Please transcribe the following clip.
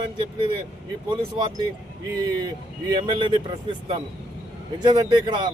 అని చెప్పి నేను ఈ పోలీసు వారిని, ఈ ఎమ్మెల్యేని ప్రశ్నిస్తున్నాను. ఎందుకంటే ఇక్కడ